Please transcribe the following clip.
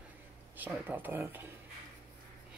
Sorry about that.